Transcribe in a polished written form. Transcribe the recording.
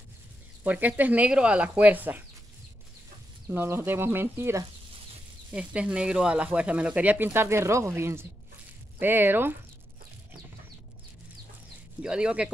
Porque este es negro a la fuerza. No los demos mentiras. Este es negro a la fuerza. Me lo quería pintar de rojo, fíjense. Pero yo digo que